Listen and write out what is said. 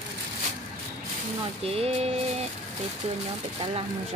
Nó ces peb tuaj nyob pem tab laj muag.